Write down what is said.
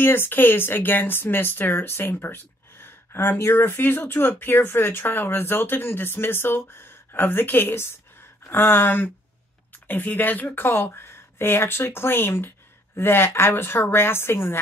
Case against Mr. Same Person. Your refusal to appear for the trial resulted in dismissal of the case. If you guys recall, they actually claimed that I was harassing them.